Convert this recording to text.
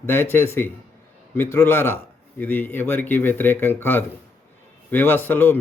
దయచేసి మిత్రులారా, ఇది ఎవరికి వ్యతిరేకం కాదు. వ్యవస్థలో.